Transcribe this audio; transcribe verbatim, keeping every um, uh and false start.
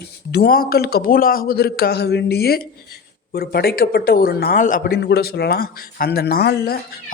துஆக்கள் கபூலாகுவதற்காக வேண்டியே ஒரு படைக்கப்பட்ட ஒரு நாள் அப்படின்னு கூட சொல்லலாம். அந்த நாளில்.